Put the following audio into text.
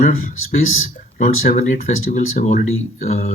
Space, around 7-8 festivals have already